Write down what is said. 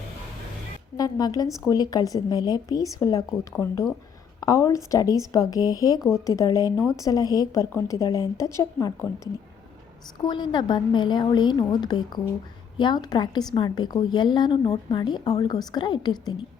ನನ್ನ ಮಗಳನ್ನ ಸ್ಕೂಲಿಗೆ ಕಳಿಸಿದ ಮೇಲೆ ಪೀಸ್ಫುಲ್ಲಾಗಿ ಕೂತ್ಕೊಂಡು ಅವಳ ಸ್ಟಡೀಸ್ ಬಗ್ಗೆ ಹೇಗೆ ಓದ್ತಿದ್ದಾಳೆ, ನೋಟ್ಸ್ ಎಲ್ಲ ಹೇಗೆ ಬರ್ಕೊತಿದ್ದಾಳೆ ಅಂತ ಚೆಕ್ ಮಾಡ್ಕೊತೀನಿ. ಸ್ಕೂಲಿಂದ ಬಂದಮೇಲೆ ಅವಳು ಏನು ಓದಬೇಕು, ಯಾವ್ದು ಪ್ರಾಕ್ಟೀಸ್ ಮಾಡಬೇಕು ಎಲ್ಲನೂ ನೋಟ್ ಮಾಡಿ ಅವಳಿಗೋಸ್ಕರ ಇಟ್ಟಿರ್ತೀನಿ.